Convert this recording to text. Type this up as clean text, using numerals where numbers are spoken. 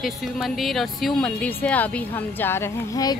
शिव मंदिर, और शिव मंदिर से अभी हम जा रहे हैं।